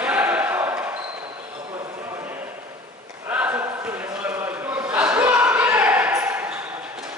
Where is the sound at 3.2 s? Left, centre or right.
Centre.